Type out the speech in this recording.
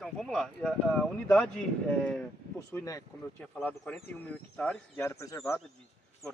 Então vamos lá, a unidade possui, né, como eu tinha falado, 41 mil hectares de área preservada de